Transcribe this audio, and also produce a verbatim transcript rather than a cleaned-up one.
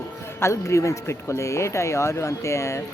వాళ్ళు గ్రీవెన్స్ పెట్టుకోలే. ఏటా ఆరు అంతే.